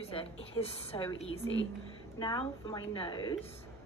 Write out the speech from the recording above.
It is so easy. Now for my nose.